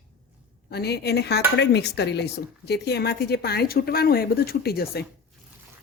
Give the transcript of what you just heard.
અને એને હાથ વડે જ મિક્સ કરી લઈશું, જેથી એમાંથી જે પાણી છૂટવાનું હોય એ બધું છૂટી જશે.